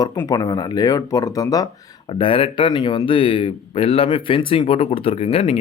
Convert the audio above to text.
ஒர்க்கும் பண்ண வேணாம். லேஅவுட் போடுறதா இருந்தால் டைரெக்டாக நீங்கள் வந்து எல்லாமே ஃபென்சிங் போட்டு கொடுத்துருக்குங்க. நீங்கள்.